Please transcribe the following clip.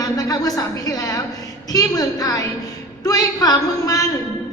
นั้นนะคะเมื่อ 3 ปีที่แล้วที่เมืองไทยด้วยความมุ่งมั่น